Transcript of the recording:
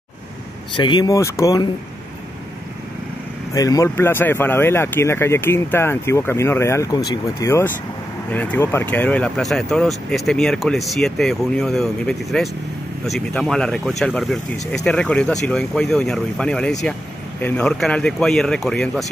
Seguimos con el Mall Plaza de Falabella, aquí en la calle Quinta, antiguo Camino Real con 52, en el antiguo parqueadero de la Plaza de Toros, este miércoles 7 de junio de 2023. Los invitamos a la recocha del Barbie Ortiz. Este recorriendo a Siloé en Cuay de Doña Rubifani Valencia, el mejor canal de Cuay es recorriendo a